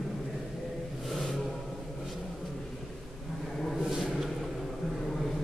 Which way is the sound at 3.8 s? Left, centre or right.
Centre.